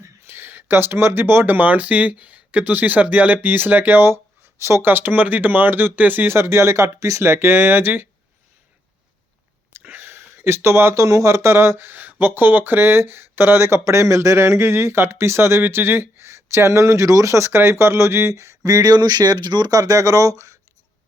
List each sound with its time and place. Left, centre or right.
0.3 s speech: right
9.7 s speech: right
19.8 s speech: right